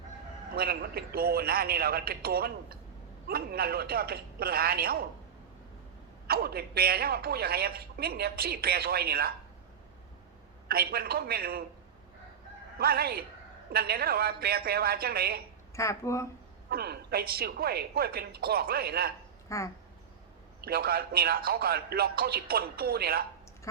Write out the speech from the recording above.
เมื่อนั้นมันเป็นตัวนะ นี่เรากันเป็นตัวมันนั่นโลด แต่ว่าเป็นปัญหานี่เฮาได้แปลยังว่าปู่อยากให้แอดมินเอฟซีแปลซอยนี่ล่ะ ให้เพิ่นคอมเมนต์มาในนั่นเนี่ยนะว่าแปลว่าจังได๋ ค่ะปู่ ไปซื้อควาย ควายเป็นคอกเลยนะ ค่ะ แล้วก็นี่ล่ะ เขาก็ล็อก เขาสิปล้นปู่นี่ล่ะ ค